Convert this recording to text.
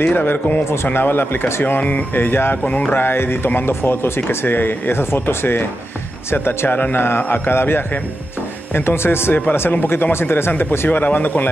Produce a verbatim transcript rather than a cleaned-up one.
A ver cómo funcionaba la aplicación eh, ya con un ride y tomando fotos y que se, esas fotos se, se atacharan a, a cada viaje. Entonces, eh, para hacerlo un poquito más interesante, pues iba grabando con la